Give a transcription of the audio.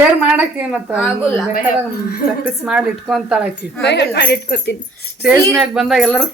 ಮಾಡಕ್ಕೆ ಮತ್ತ ಪ್ರಾಕ್ಟೀಸ್ ಮಾಡಿ ಇಟ್ಕೊಂತಾಳ ಆಕಿ. ಮಾಡಿ ಇಟ್ಕೋತೀನಿ. ಸ್ಟೇಜ್ ಮ್ಯಾಗ ಬಂದಾಗ ಎಲ್ಲರೂ.